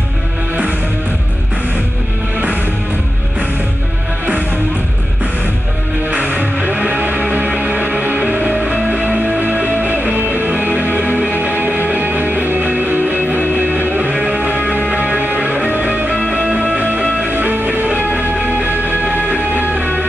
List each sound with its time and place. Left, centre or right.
6.0 s music: right